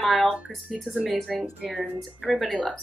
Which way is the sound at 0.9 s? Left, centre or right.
Left.